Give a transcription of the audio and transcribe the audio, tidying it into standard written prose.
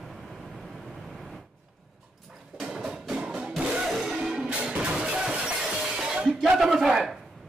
ये क्या तमाशा है?